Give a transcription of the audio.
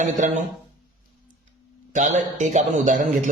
मित्रांनो, काल एक आपण उदाहरण घेतलं.